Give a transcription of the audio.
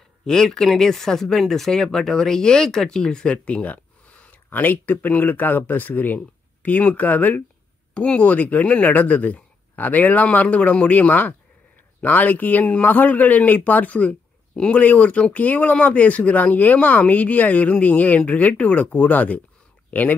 ஏற்கனவே சஸ்பெண்ட் செய்யப்பட்டவரை ஏன் கட்சியில் சேர்த்தீங்க? அனைத்து பெண்களுக்காக பேசுகிறேன். திமுகவில் பூங்கோதைக்கு என்ன நடந்தது? அதையெல்லாம் மறந்துவிட முடியுமா? நாளைக்கு என் மகள்கள் என்னை பார்த்து உங்களை ஒருத்தன் கேவலமாக பேசுகிறான், ஏமா அமைதியாக இருந்தீங்க என்று கேட்டுவிடக்கூடாது. எனவே.